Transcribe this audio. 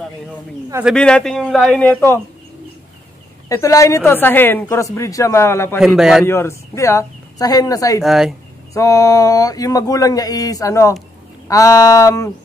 Sabihin natin yung lahi nito. Ito lahi nito sa hen, crossbreed siya mga kalapatid. Hen ba yan? Warriors. Hindi ah, sa hen na side. Ay. So, yung magulang niya is ano,